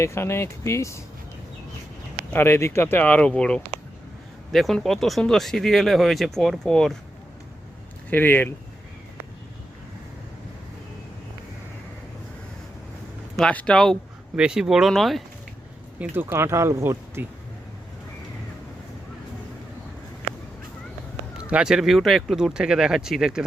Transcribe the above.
এখানে এক পিস, আর এদিকটাতে আরও বড়। দেখুন কত সুন্দর সিরিয়ালে হয়েছে, পর পর সিরিয়াল। গাছটাও বেশি বড় নয়, কিন্তু কাঁঠাল ভর্তি। গাছের ভিউটা একটু দূর থেকে দেখাচ্ছি, দেখতে।